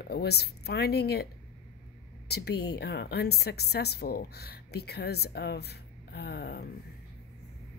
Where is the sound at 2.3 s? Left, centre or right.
Left.